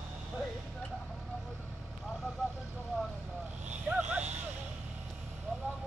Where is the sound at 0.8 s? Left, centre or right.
Centre.